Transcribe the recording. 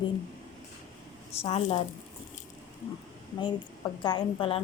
Salad. May pagkain pala.